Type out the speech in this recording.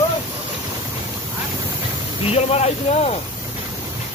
Diesel मारा कि ना?